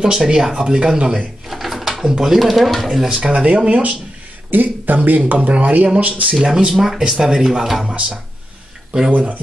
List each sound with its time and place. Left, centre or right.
0.0 s speech: centre
1.5 s a sound: centre
2.0 s speech: centre
2.3 s speech: centre
3.1 s speech: right
4.5 s speech: right
6.3 s speech: centre
9.1 s speech: right